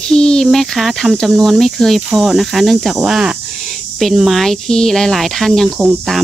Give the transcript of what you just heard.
ที่แม่ค้าทำจำนวนไม่เคยพอนะคะ เนื่องจากว่า เป็นไม้ที่หลาย ๆ ท่านยังคงตาม